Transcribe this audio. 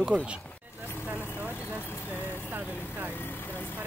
Zašto danas ovdje, zašto ste stavili taj transparent?